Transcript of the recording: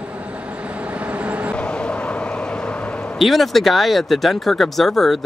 Even if the guy at the Dunkirk Observer,